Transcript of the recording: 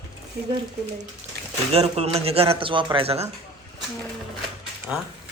हे घरकुल आहे. हे घरकुल म्हणजे घरातच वापरायचा का? हा.